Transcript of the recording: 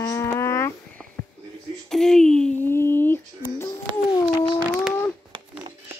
3, 2.